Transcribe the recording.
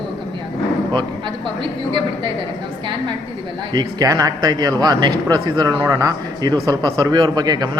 ಕಮ್ಮಿ ಆಗುತ್ತೆ. ಅದು ಪಬ್ಲಿಕ್ ವ್ಯೂಗೆ ಬಿಡ್ತಾ ಇದ್ದಾರೆ. ನಾವು ಸ್ಕ್ಯಾನ್ ಮಾಡ್ತಿದೀವಲ್ಲ. ಈಗ ಸ್ಕ್ಯಾನ್ ಆಗ್ತಾ ಇದೆಯಲ್ವಾ, ನೆಕ್ಸ್ಟ್ ಪ್ರೊಸೀಜರಲ್ಲಿ ನೋಡೋಣ. ಇದು ಸ್ವಲ್ಪ ಸರ್ವೆ ಅವ್ರ ಬಗ್ಗೆ ಗಮನ.